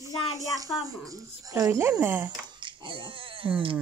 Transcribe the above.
Güzel yapamamış. Öyle mi? Evet.